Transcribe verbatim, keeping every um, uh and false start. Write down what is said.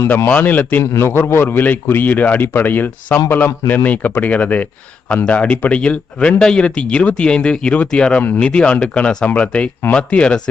அந்த மாநிலத்தின் நுகர்வோர் விலை குறியீடு அடிப்படையில் சம்பளம் நிர்ணயிக்கப்படுகிறது. அந்த அடிப்படையில் ரெண்டாயிரத்தி இருபத்தி ஐந்து இருபத்தி ஆறாம் நிதி ஆண்டுக்கான சம்பளத்தை மத்திய அரசு.